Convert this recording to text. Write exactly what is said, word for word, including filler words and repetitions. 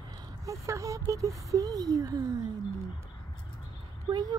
I'm so happy to see you, honey. Where you